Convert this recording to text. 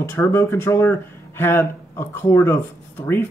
Turbo controller had a cord of 3